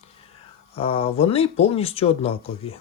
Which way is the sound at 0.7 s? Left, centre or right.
Centre.